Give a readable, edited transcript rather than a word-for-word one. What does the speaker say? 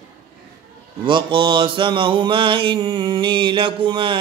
وقاسمهما إني لكما.